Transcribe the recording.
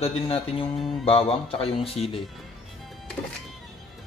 Din natin yung bawang tsaka yung sili.